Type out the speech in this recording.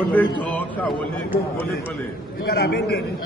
Wọlé jọ ṣàwọlé wọlé kọlẹ̀. Ìkára bẹ́ẹ̀ ni.